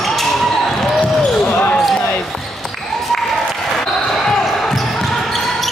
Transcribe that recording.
Oh, that was nice.